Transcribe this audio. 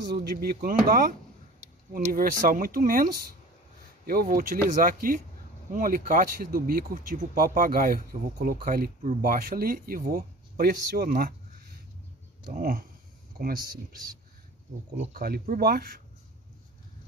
O de bico não dá, universal muito menos. Eu vou utilizar aqui um alicate do bico tipo papagaio, que eu vou colocar ele por baixo ali e vou pressionar. Então, ó, como é simples. Vou colocar ali por baixo.